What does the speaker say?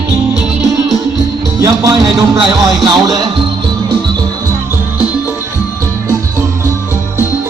อย่าปล่อยให้หนุ่มไร่อ้อยเหงาเด้อ